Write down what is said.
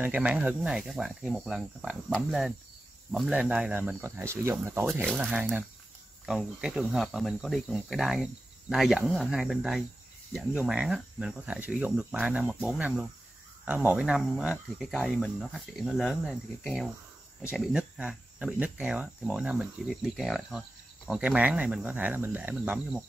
Nên cái máng hứng này các bạn khi một lần các bạn bấm lên đây là mình có thể sử dụng là tối thiểu là 2 năm. Còn cái trường hợp mà mình có đi cùng cái đai dẫn ở hai bên đây dẫn vô máng á, mình có thể sử dụng được 3 năm hoặc 4 năm luôn. Mỗi năm á, thì cái cây mình nó phát triển nó lớn lên thì cái keo nó sẽ bị nứt ra, nó bị nứt keo á, thì mỗi năm mình chỉ việc đi keo lại thôi. Còn cái máng này mình có thể là mình để mình bấm vô một.